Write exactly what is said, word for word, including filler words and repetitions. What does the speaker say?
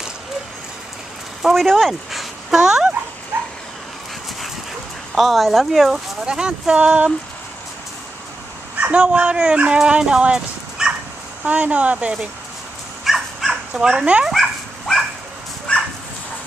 What are we doing? Huh? Oh, I love you. What a handsome. No water in there, I know it. I know it, baby. Is there water in there?